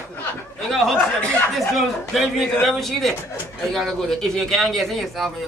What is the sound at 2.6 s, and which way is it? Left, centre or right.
A man's voice, centre.